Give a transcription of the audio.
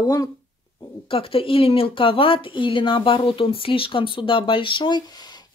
Он как-то или мелковат, или наоборот, он слишком сюда большой.